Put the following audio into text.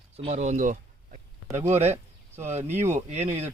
ಸುಮಾರು ಒಂದು ರಘು ಅವರೇ, ಸೊ ನೀವು ಏನು ಇದು.